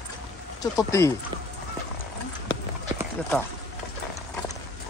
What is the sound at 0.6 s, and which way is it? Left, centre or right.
Speech, centre.